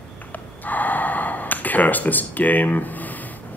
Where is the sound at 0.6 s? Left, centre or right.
Left.